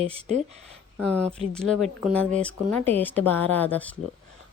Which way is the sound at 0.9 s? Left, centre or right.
Centre.